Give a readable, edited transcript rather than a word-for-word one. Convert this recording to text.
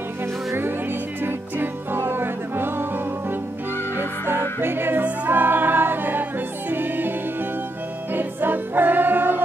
And Rooty toot toot for the moon. It's the biggest star I've ever seen. It's a pearl.